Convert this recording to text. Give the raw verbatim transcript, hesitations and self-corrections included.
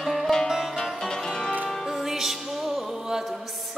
Lisboa adormeceu.